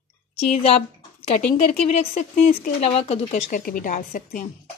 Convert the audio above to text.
चीज़ आप कटिंग करके भी रख सकते हैं, इसके अलावा कद्दूकश करके भी डाल सकते हैं।